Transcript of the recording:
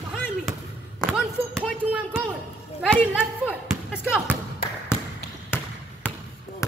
Behind me. One foot pointing where I'm going. Ready? Left foot. Let's go.